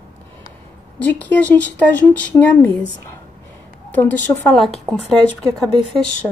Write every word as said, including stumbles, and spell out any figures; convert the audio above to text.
De que a gente tá juntinha mesmo. Então, deixa eu falar aqui com o Fred, porque acabei fechando.